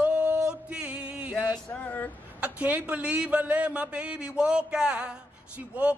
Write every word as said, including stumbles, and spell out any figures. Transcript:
O D. Yes, sir. I can't believe I let my baby walk out. She walked.